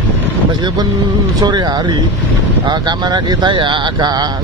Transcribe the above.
Meskipun sore hari, kamera kita ya agak.